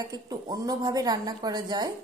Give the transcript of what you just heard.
একটু অন্যভাবে রান্না করা যায়।